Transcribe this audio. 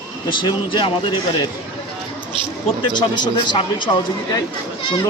তো সে অনুযায়ী আমাদের এবারে প্রত্যেক সদস্যদের সার্বিক সহযোগিতায় সুন্দর।